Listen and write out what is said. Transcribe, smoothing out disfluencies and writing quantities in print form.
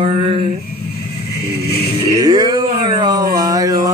You are all I love.